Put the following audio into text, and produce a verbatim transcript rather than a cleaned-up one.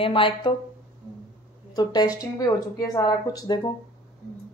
Mic तो तो testing भी हो चुकी है सारा कुछ, देखो।